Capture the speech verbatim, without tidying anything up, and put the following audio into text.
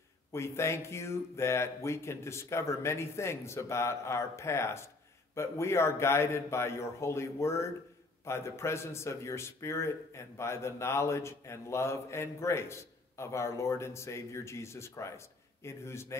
We thank you that we can discover many things about our past, but we are guided by your holy word, by the presence of your Spirit, and by the knowledge and love and grace of our Lord and Savior Jesus Christ, in whose name